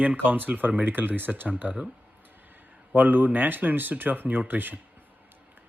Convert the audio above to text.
Indian Council for Medical Research అంటారు. వాళ్ళు national institute of nutrition.